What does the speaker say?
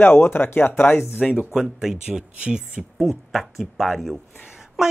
A outra aqui atrás dizendo quanta idiotice, puta que pariu. Mas